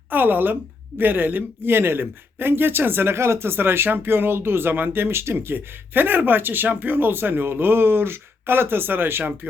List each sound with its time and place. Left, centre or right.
0.1 s speech: right